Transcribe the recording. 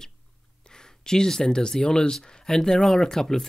Jesus then does the honours, and there are a couple of